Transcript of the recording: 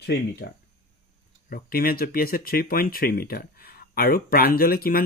3 metre. ৰক্তিমে জঁপিয়াইছে 3.3 metre. আৰু প্ৰাঞ্জলে কিমান?